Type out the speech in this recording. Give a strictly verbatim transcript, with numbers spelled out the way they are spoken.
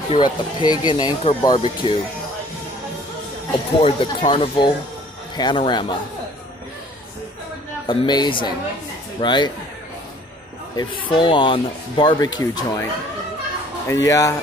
Here at the Pig and Anchor Barbecue aboard the Carnival Panorama. Amazing, right? A full-on barbecue joint. And yeah,